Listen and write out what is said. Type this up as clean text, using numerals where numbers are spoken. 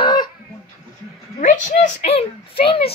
Richness and famous.